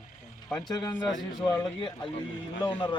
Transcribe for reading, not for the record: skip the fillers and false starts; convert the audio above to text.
Panchganga seeds వాళ్ళకి ఈ ఇంట్లో ఉన్న.